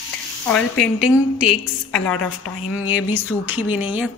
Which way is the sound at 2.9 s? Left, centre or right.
Left.